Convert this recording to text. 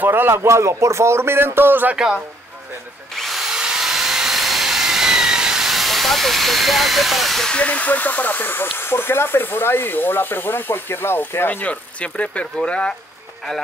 Perfora la guadua. Por favor, miren todos acá. Tato, ¿usted qué hace para qué tiene en cuenta para perforar? ¿Por qué la perfora ahí o la perfora en cualquier lado? ¿Qué hace? Señor, siempre perfora a la